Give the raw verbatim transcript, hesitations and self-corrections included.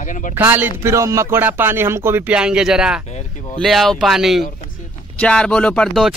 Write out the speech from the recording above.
खालिद फिर मकोड़ा पानी हमको भी पियाएंगे जरा, ले आओ पानी। चार बोलों पर दो।